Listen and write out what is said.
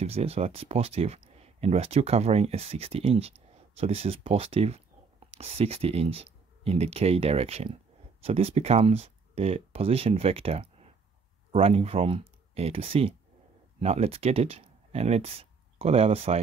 Z, so that's positive, and we're still covering a 60 inch. So this is positive 60 inch in the k direction. So this becomes the position vector running from A to C. Now let's get it, and let's go the other side.